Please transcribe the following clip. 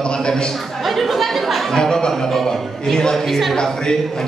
Lapangan tenis. Oh, duduk aja, Pak. Nggak apa-apa, nggak apa-apa. Ini lagi recovery.